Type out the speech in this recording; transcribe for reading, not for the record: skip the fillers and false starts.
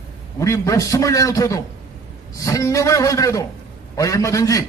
우리 목숨을 내놓더라도 생명을 걸더라도 얼마든지.